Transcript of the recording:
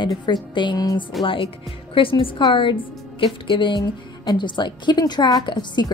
For things like Christmas cards, gift giving, and just like keeping track of secret.